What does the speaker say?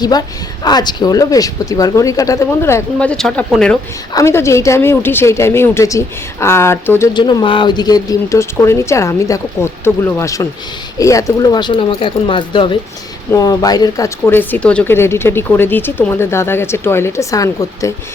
কী বার? আজকে হলো বৃহস্পতিবার। ঘড়ি কাটাতে বন্ধুরা এখন বাজে 6:15। আমি তো যেই টাইমে উঠি সেই টাইমেই উঠেছি। আর তোজোর জন্য মা ওইদিকে ডিম টোস্ট করে নিচ্ছে, আর আমি দেখো কতগুলো বাসন, এই এতগুলো বাসন আমাকে এখন মাজতে হবে। বাইরের কাজ করে এসেছি, তোজোকে রেডি টেডি করে দিয়েছি। তোমাদের দাদা গেছে টয়লেটে স্নান করতে।